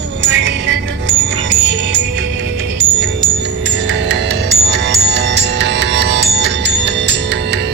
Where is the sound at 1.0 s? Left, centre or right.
Right.